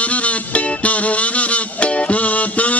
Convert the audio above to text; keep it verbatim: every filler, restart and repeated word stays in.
(no speech)